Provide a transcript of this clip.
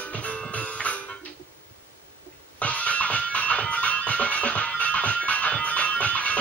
(no speech)